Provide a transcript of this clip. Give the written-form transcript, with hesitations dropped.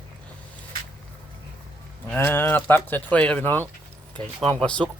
ตักใส่ถ้วยครับพี่น้อง แก๋งอ่อมก็สุก